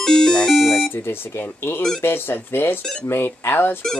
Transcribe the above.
And actually, let's do this again. Eating bits of this made Alice grow.